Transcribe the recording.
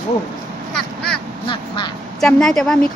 หนักมาก หนักมาก จำได้แต่ว่ามี